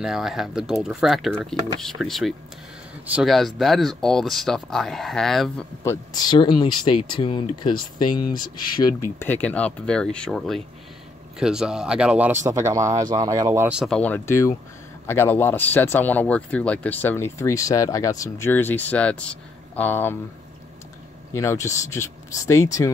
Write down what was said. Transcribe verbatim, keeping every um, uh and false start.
Now I have the gold refractor rookie, which is pretty sweet. So guys, that is all the stuff I have, but certainly stay tuned because things should be picking up very shortly. 'Cause uh, I got a lot of stuff I got my eyes on. I got a lot of stuff I wanna do. I got a lot of sets I wanna work through, like this seventy-three set. I got some jersey sets. Um, you know, just, just stay tuned.